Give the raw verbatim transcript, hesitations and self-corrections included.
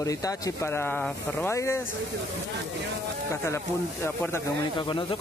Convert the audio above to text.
Itachi para Ferrobaires. Acá está la, la puerta que comunica con otro.